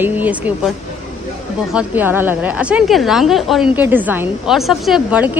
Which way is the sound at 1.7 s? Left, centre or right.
Centre.